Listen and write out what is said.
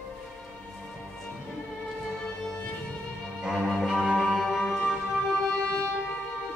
(no speech)